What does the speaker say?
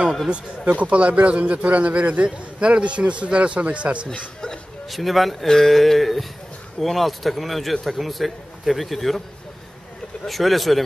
Oldunuz ve kupalar biraz önce törene verildi. Neler düşünüyorsunuz, neler söylemek istersiniz? Şimdi ben U16 takımını önce takımını tebrik ediyorum. Şöyle söylemek